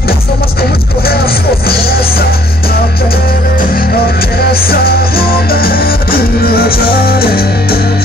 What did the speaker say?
मस्त मस्त मुझको है अफसोस ऐसा ना तेरे और कैसा हूँ मैं तू न जाने।